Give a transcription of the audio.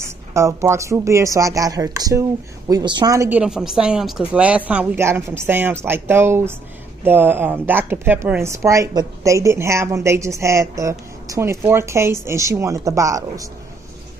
Of Barq's Root Beer, so I got her two. We was trying to get them from Sam's because last time we got them from Sam's, like those, the Dr. Pepper and Sprite, but they didn't have them. They just had the 24 case, and she wanted the bottles.